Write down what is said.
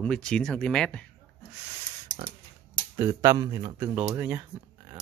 49 cm này. Từ tâm thì nó tương đối thôi nhá.